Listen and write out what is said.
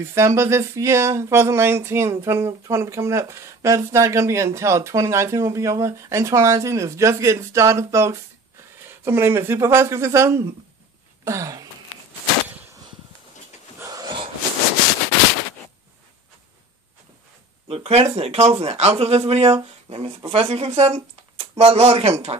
December this year, 2019, 2020 coming up, but it's not going to be until 2019 will be over, and 2019 is just getting started, folks. So my name is Super Fast. The credits and it comes in the outro of this video. My name is Professor 7. My Lord, I can't talk.